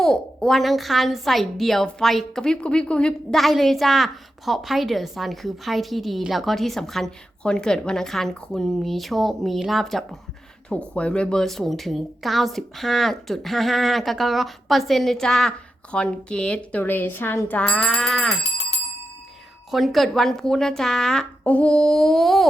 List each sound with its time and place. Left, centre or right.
0.0 s speech: centre
3.3 s speech: centre
10.7 s speech: left
11.4 s speech: centre
16.8 s speech: left
17.7 s speech: centre
19.7 s speech: centre
21.4 s speech: left
21.8 s speech: centre